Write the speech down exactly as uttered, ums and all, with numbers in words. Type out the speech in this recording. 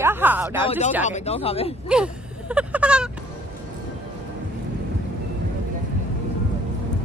A hoe. No, I'm just No, don't comment. joking. Don't comment.